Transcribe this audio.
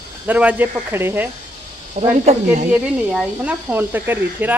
दरवाजे पर खड़े हैं, welcome के लिए भी नहीं आई है ना, फोन तो कर रही थी।